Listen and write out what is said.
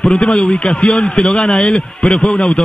Por un tema de ubicación se lo gana él, pero fue un auto.